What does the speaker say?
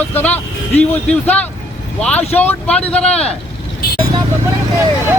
ಈ ದಿವಸ wash out ಮಾಡಿದ್ದಾರೆ.